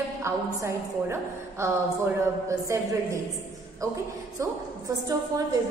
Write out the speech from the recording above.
Outside for several days. Okay, so first of all we